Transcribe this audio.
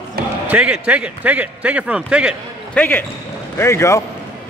Take it, take it, take it, take it from him. Take it, take it. There you go.